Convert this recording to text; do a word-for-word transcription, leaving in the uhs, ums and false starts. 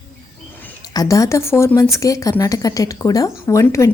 ಅದಾದ four ಮಂತ್ಸ್ಗೆ Karnataka TET ಕೂಡ one twenty.